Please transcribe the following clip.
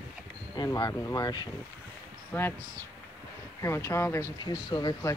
And Marvin the Martian. So that's pretty much all. There's a few silver collectibles.